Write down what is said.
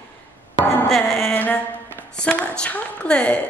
And then some chocolate.